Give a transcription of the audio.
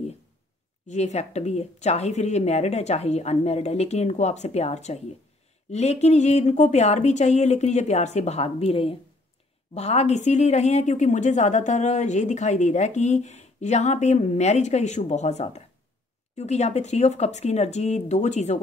ये इफेक्ट भी है, चाहे फिर ये मैरिड है चाहे ये अनमैरिड है, लेकिन इनको आपसे प्यार चाहिए। लेकिन ये इनको प्यार भी चाहिए, लेकिन ये प्यार से भाग भी रहे हैं। भाग इसीलिए रहे हैं क्योंकि मुझे ज़्यादातर ये दिखाई दे रहा है कि यहाँ पे मैरिज का इशू बहुत ज़्यादा है, क्योंकि यहाँ पे 3 ऑफ कप्स की एनर्जी दो चीज़ों को।